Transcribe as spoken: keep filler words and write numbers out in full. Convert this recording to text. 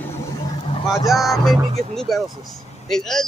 My job made me get some New Balances. They ugly.